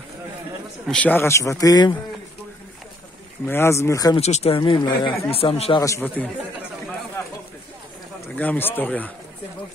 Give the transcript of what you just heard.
משער השבטים, מאז מלחמת ששת הימים לא היה כניסה משער השבטים. זה גם היסטוריה.